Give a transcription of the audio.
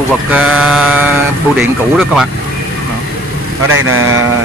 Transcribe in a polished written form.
Khu vực bưu điện cũ đó các bạn. Ở đây là.